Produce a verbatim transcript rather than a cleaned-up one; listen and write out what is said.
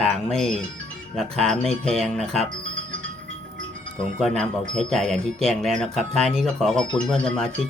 างๆ ไม่ ราคาไม่แพงนะครับ ผมก็นำออกใช้จ่ายอย่างที่แจ้งแล้วนะครับ ท้ายนี้ก็ขอขอบคุณเพื่อนสมาชิก